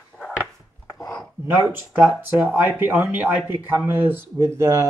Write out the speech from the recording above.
Note that only IP cameras with the